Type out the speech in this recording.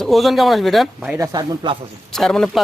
ওজন কেমন আসবে এটার? ভাই, এটা 4 মণ প্লাস আছে। 4 মণ।